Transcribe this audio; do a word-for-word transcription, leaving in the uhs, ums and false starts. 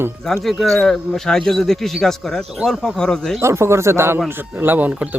যান্ত্রিক আহ, সাহায্যে যদি কৃষিকাজ করে তো অল্প খরচে অল্প খরচে ধান লাভবান করতে। লাভবান করতে।